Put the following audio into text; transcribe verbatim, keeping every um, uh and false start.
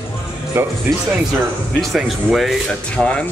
So these things are, these things weigh a ton.